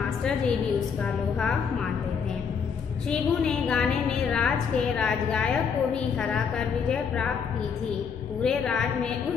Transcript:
Master जी भी उसका लोहा मानते थे। शिबू ने गाने में राज के राजगायक को भी हराकर विजय प्राप्त की थी। पूरे राज में उस